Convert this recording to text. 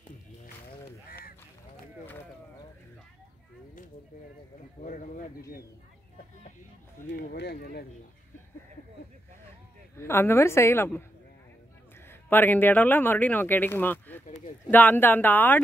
அந்த மாதிரி செய்யலாம். பாருங்கள், இந்த இடம்லாம் மறுபடியும் நமக்கு கிடைக்குமா? இந்த அந்த அந்த ஆடு.